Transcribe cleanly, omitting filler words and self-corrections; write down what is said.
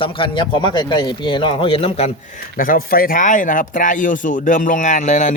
สำคัญครับขอมาใกล้ๆให้พี่ให้น้องเขาเห็นน้ำกันนะครับ ไฟท้ายนะครับตราอีซูซุเดิมโรงงานเลยนะ